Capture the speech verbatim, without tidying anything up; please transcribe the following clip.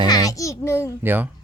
หาอีกหนึ่ง เดี๋ยว